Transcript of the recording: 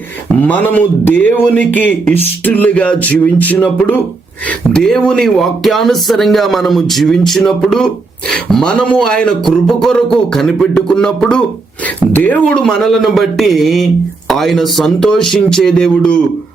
మనము దేవునికి ఇష్టలుగా జీవించినప్పుడు, దేవుని వాక్యానుసారంగా మనము జీవించినప్పుడు, మనము ఆయన కృప కొరకు కనిపెట్టుకున్నప్పుడు దేవుడు మనలను బట్టి ఆయన సంతోషించే దేవుడు.